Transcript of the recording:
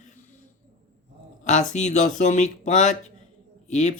80.5, F.